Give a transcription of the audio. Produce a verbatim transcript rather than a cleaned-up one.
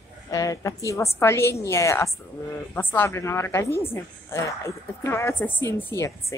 Э, такие воспаления в ослабленном организме, э, открываются все инфекции.